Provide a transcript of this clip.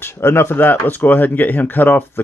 Enough of that. Let's go ahead and get him cut off the